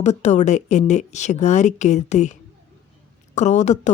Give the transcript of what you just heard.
കോപത്തോടെ എന്നെ ശകാരിക്കരുതേ. ക്രോധത്തോടെ.